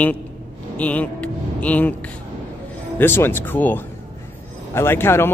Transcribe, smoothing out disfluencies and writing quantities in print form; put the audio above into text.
Ink, ink, ink. This one's cool. I like how it almost